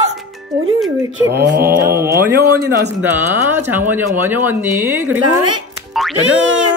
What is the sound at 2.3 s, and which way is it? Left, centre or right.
Speech, right.